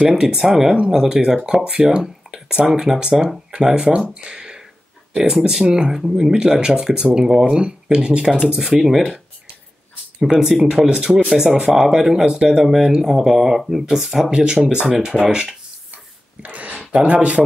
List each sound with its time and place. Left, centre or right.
0.2 s speech: centre
1.7 s speech: right
2.4 s speech: centre
4.1 s a sound: right
5.1 s speech: centre
8.8 s speech: centre
10.3 s speech: centre
13.1 s speech: centre
16.4 s a sound: right
16.9 s speech: right